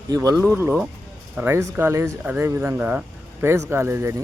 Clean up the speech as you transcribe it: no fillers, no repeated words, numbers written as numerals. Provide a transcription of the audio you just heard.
ఈ వల్లూరులో rice college, అదేవిధంగా face college అని.